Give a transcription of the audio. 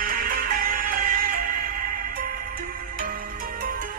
(no speech)